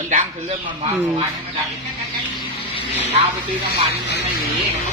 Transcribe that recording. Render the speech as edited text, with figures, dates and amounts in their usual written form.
มันดังคือเรื่องมันมาเมื่อวานนี้มันดัง เช้าไปซื้อน้ำมันมันไม่มีมัน